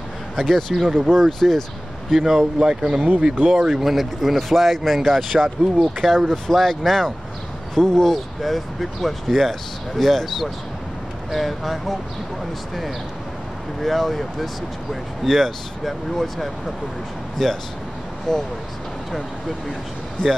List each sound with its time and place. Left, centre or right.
0.4 s speech: centre
0.8 s speech: centre
1.4 s speech: centre
2.6 s speech: right
3.3 s speech: right
3.8 s speech: centre
13.8 s speech: centre